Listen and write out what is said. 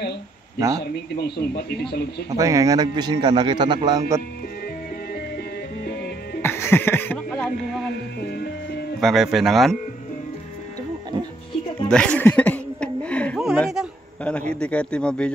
Na? Charming ti mangsungbat iti saludsod. Apay nga nagbisin ka, nakita nak lang ket. Walang kalaan bungahan dito. Apay kay pinangan? Hindi. Bunga dito. Nakita kay ti mabidyo.